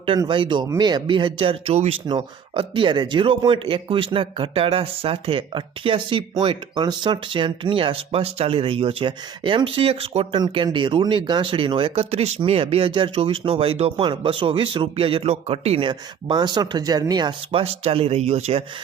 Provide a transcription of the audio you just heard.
Cotton વાયદો મે 2024નો અત્યારે 0.21ના ઘટાડા સાથે 88.68 સેન્ટની આસપાસ ચાલી રહ્યો છે. MCX cotton candy રૂની ગાંસડીનો 31 મે 2024નો વાયદો પણ 220 રૂપિયા જેટલો ઘટીને 62,000ની આસપાસ ચાલી રહ્યો છે.